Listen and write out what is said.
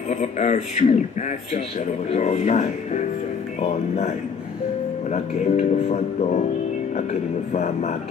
She said it was all night, all night. When I came to the front door, I couldn't even find my